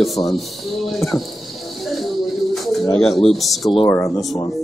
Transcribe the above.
Fun. I got loops galore on this one.